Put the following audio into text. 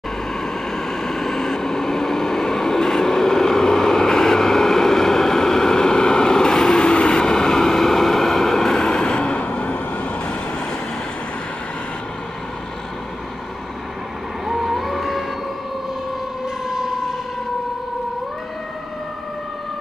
(no speech)